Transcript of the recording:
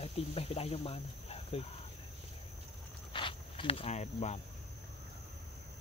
ទីបេះពីដៃខ្ញុំបានឃើញ អែតបាត់។